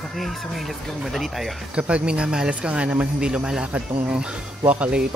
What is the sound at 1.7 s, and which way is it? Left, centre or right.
Speech, centre.